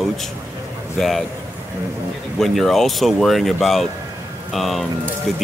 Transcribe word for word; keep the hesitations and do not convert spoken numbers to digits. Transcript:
Coach, that when you're also worrying about um, the